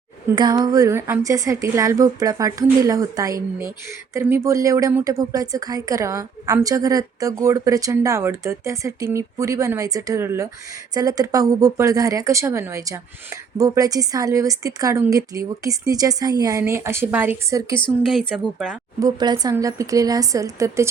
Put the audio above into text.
गावावरून आमच्यासाठी लाल भोपळा पाठवून दिला होता आईंनी. तर मी बोलले, एवढ्या मोठ्या भोपळ्याचं काय करावं? आमच्या घरात तर गोड प्रचंड आवडतं, त्यासाठी मी पुरी बनवायचं ठरवलं. चला तर पाहू भोपळ घाऱ्या कशा बनवायच्या. भोपळ्याची साल व्यवस्थित काढून घेतली व किसणीच्या साह्याने असे बारीकसर किसून घ्यायचा भोपळा. भोपळा चांगला पिकलेला असेल तर त्याच्या.